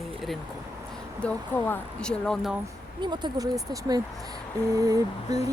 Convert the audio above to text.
Rynku. Dookoła zielono, mimo tego, że jesteśmy